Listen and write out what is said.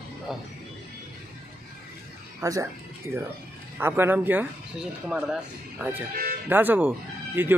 हाँ सर, इधर आओ। आपका नाम क्या है? सुजीत कुमार दास। अच्छा दास बाबू, ये जो।